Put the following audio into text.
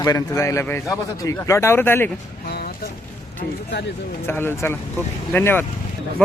पर्यंत जायला पाहिजे. ठीक, प्लॉट आवरत आले का? ठीक, चालेल, चला, खूप धन्यवाद.